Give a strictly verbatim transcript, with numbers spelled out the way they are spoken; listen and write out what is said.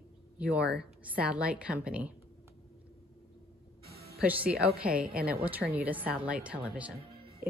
Your satellite company. Push the OK and it will turn you to satellite television.